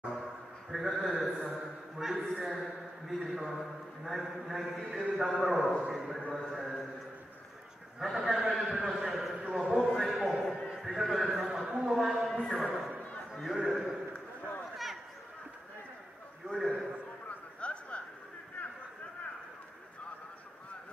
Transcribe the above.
Приготовиться Улицкая, Дмитрикова. Нагибин, Домбровский приглашается. На татами приглашается Килобок, Зайков. Приготовиться Акулова, Гусева. Юлия. Юлия.